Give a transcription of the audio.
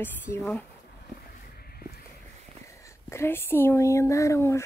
Красиво. Красивые дорожки.